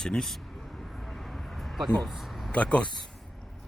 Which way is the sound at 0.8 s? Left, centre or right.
Centre.